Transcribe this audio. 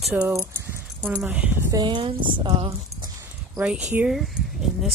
To one of my fans, right here in this.